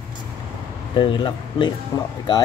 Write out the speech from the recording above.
Từ lọc liếc mọi cái.